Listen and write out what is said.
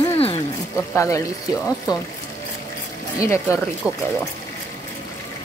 Esto está delicioso. Mire qué rico quedó.